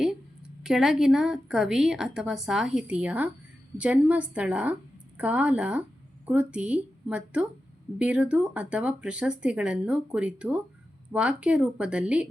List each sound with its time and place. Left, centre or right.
0.0 s a woman's voice: centre